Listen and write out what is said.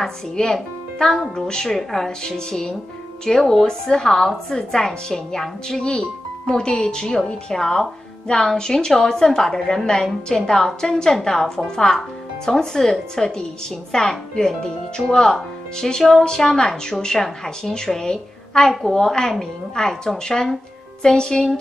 此愿，当如是而实行，绝无丝毫自赞显扬之意。目的只有一条，让寻求正法的人们见到真正的佛法，从此彻底行善，远离诸恶，实修暇满殊胜海心水，爱国爱民爱众生，真心。